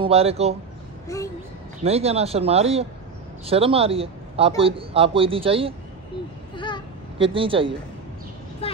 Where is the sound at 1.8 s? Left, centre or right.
Centre.